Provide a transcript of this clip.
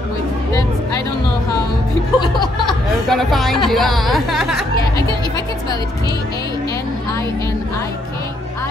With that, I don't know how people are gonna find you, huh? Yeah, I can, if I can spell it, Kanini.